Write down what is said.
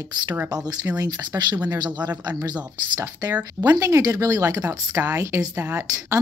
Stir up all those feelings, especially when there's a lot of unresolved stuff there. One thing I did really like about Sky is that